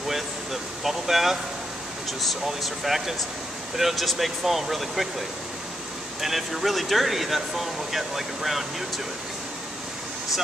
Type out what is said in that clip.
With the bubble bath, which is all these surfactants, but it'll just make foam really quickly. And if you're really dirty, that foam will get like a brown hue to it.